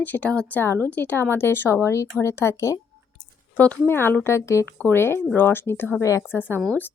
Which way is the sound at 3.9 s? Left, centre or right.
Left.